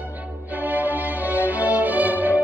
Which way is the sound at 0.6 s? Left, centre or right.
Right.